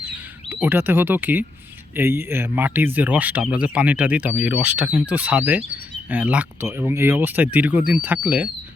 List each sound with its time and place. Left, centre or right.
0.5 s speech: centre